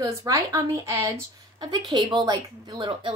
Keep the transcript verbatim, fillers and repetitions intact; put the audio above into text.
Goes right on the edge of the cable, like the little